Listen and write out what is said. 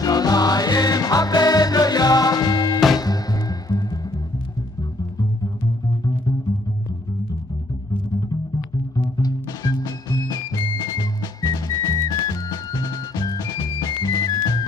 Yerushalayim.